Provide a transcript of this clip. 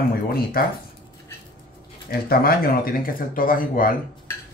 Muy bonitas. El tamaño no tienen que ser todas igual.